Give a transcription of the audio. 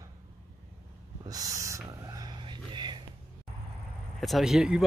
Das, yeah. Jetzt habe ich hier über.